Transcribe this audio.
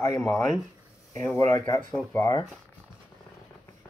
I am on and what I got so far.